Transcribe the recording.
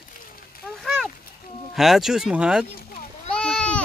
هاد شو اسمه هاد؟